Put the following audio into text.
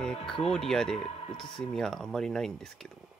クオリアで移す意味はあまりないんですけど。